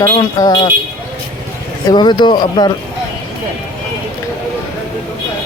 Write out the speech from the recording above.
কারণ এভাবে তো আপনার।